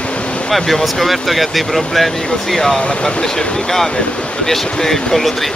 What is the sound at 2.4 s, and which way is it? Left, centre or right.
Speech, centre.